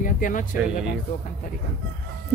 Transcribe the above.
Anoche, ¿verdad? Cómo estuvo cantar y cantar.